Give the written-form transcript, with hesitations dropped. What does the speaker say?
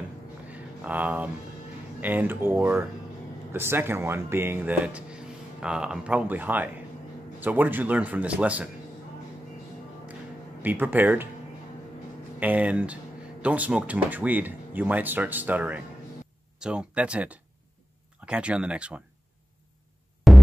And or the second one being that I'm probably high. So what did you learn from this lesson? Be prepared and don't smoke too much weed. You might start stuttering. So that's it. I'll catch you on the next one.